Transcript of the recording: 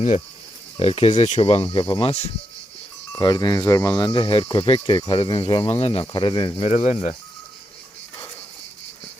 Herkes de çobanlık yapamaz. Karadeniz ormanlarında her köpek de Karadeniz ormanlarında, Karadeniz meralarında.